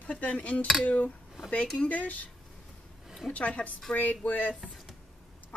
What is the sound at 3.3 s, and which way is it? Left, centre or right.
Speech, left.